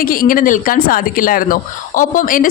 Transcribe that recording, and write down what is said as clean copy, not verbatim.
എനിക്ക് ഇങ്ങനെ നിൽക്കാൻ സാധിക്കില്ലായിരുന്നു. ഒപ്പം എന്റെ